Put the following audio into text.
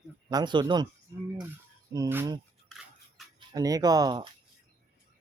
หลังสุดนู่น อืม อันนี้ก็